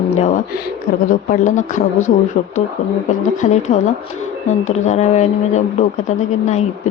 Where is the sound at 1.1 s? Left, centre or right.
Left.